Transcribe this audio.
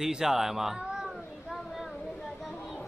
梯下来吗？